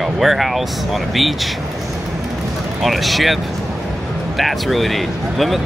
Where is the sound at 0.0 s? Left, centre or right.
Centre.